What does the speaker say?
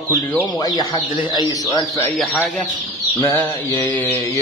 كل يوم. واي حد له اي سؤال في اي حاجة ما.